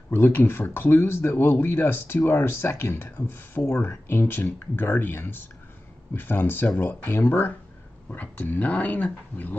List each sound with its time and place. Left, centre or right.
0.1 s speech: left